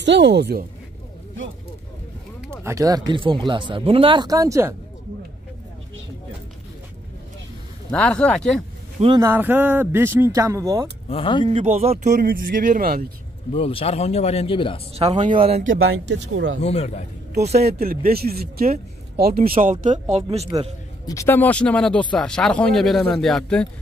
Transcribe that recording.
Ovoz yo'q. Akalar, telefon qilasizlar. Buni narxi qancha? Narxi, aka? Buni narxi 5000 kami bor. Bugungi bozor 4300 ga bermadik. Bo'ldi, Sharxonga variantga berasiz. Sharxonga variantga bankka chiqaveradi. Nomerni ayting. 97 502 66 61. Ikkita mashina mana do'stlar, Sharxonga beraman deyapti.